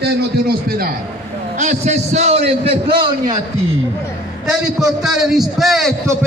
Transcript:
All'interno di un ospedale. Assessore, vergognati! Devi portare rispetto per